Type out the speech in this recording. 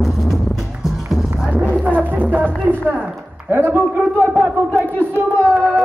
Отлично, отлично, отлично! Это был крутой батл, thank you so much!